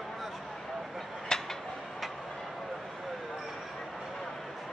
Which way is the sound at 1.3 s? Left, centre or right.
Centre.